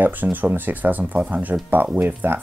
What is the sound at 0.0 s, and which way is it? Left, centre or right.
Speech, right.